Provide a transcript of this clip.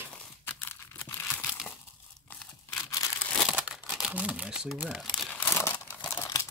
Oh, nicely wrapped.